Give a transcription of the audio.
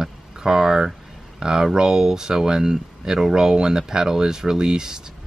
Car roll, so when it'll roll when the pedal is released.